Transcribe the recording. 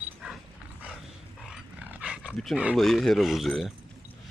Bütün olayı Hera bozuyor ya.